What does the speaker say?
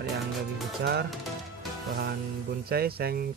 Yang lebih besar. Bahan bonsai seng.